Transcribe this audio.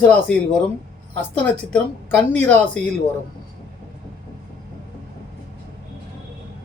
ராசியில் வரும். அஸ்த நட்சத்திரம் கன்னி ராசியில் வரும்.